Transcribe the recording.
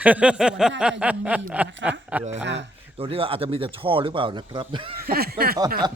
ในสวนน่าจะยังมีอยู่นะคะ เลยฮะตัวนี้ก็อาจจะมีแต่ช่อหรือเปล่านะครับ